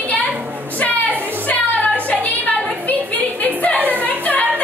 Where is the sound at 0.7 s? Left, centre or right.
Left.